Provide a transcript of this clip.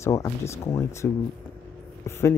So I'm just going to finish.